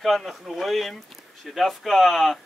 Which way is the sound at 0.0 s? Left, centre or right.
Centre.